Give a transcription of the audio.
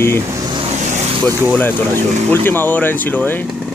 Y fue que hubo la detonación. Última hora en Siloé.